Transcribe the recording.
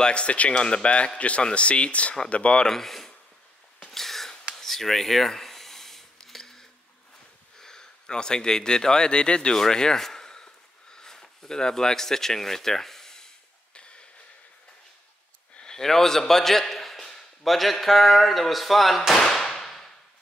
Black stitching on the back, just on the seats, at the bottom. See right here. I don't think they did. Oh yeah, they did do it right here. Look at that black stitching right there. You know, it was a budget car that was fun.